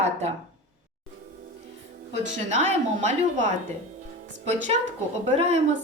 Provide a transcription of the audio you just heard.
Починаємо малювати. Спочатку обираємо.